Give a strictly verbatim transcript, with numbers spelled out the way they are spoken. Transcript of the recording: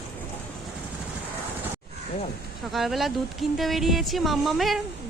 সকালবেলা দুধ কিনতে বেরিয়েছি মাম্মামের।